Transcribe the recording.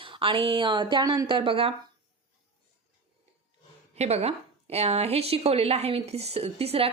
आणि त्यानंतर बघा, हे बघा, हे शिकवलेलं आहे मी तिसऱ्या.